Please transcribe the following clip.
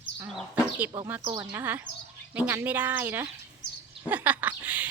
ต้องเก็บออกมาก่อนนะคะ ไม่งั้นไม่ได้นะ